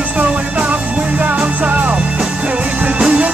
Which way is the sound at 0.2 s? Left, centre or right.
Right.